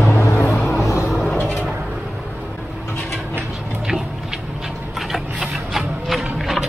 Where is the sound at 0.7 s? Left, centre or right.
Left.